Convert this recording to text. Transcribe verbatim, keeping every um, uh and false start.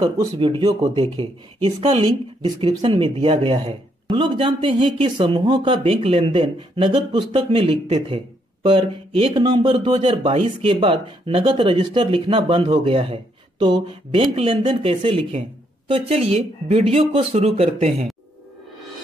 उस वीडियो को देखें, इसका लिंक डिस्क्रिप्शन में दिया गया है। हम लोग जानते हैं कि समूहों का बैंक लेन देन नगद पुस्तक में लिखते थे, पर एक नवंबर दो हज़ार बाईस के बाद नगद रजिस्टर लिखना बंद हो गया है। तो बैंक लेन देन कैसे लिखें, तो चलिए वीडियो को शुरू करते हैं।